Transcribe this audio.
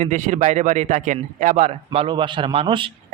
দেশের বাইরে বাইরে থাকেন। এবার ভালোবাসার মানুষ।